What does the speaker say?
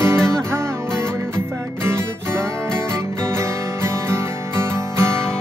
Down the highway when her factory slips sliding away.